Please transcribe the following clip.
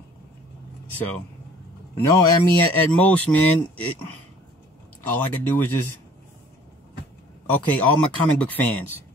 So, no, I mean, at most, man, all I could do is just, okay, all my comic book fans.